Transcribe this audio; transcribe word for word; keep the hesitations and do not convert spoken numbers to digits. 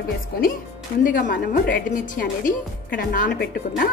వేసుకొని ముందుగా మనము రెడ్ మిర్చి అనేది ఇక్కడ నానబెట్టుకున్న.